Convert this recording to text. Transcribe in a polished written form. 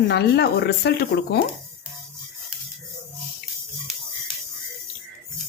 நல்ல ஒரு ரிசல்ட் கொடுக்கும்.